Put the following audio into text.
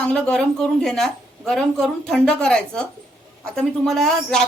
चांगलं गरम करून घेणार, गरम करून थंड करायचं. आता मी तुम्हाला.